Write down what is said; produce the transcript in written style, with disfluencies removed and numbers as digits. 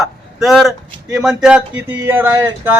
तर ते म्हणतात की ती येड आहे का.